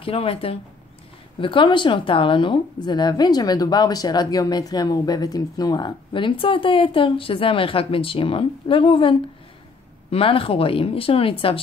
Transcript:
קילומטר. וכל מה שנותר לנו זה להבין שמדובר בשאלת גיאומטריה מעורבבת עם תנועה, ולמצוא את היתר, שזה המרחק בין שמעון לראובן. מה אנחנו רואים? יש לנו ניצב.